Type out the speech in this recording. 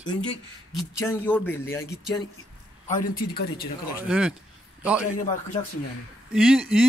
Önce gideceğin yol belli. Yani gideceğin ayrıntıya dikkat edeceksin arkadaşlar. Evet. Gideceğin yere bakacaksın yani. İyi.